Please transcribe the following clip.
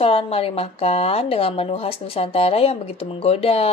Restoran Mari Makan dengan menu khas Nusantara yang begitu menggoda.